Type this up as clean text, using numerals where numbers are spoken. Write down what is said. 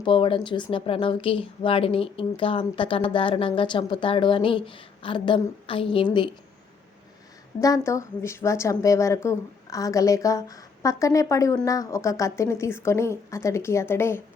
పోవడం చూసిన ప్రణవ్కి వాడిని ఇంకా అంతకన్నా దారుణంగా చంపుతాడు అని అర్థం అయ్యింది. దాంతో విశ్వ చంపే వరకు ఆగలేక పక్కనే పడి ఉన్న ఒక కత్తిని తీసుకొని అతడికి అతడే.